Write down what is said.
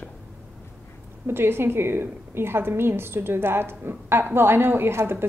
But do you think you have the means to do that? Well, I know you have the